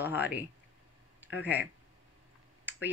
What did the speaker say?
Hottie. Okay. But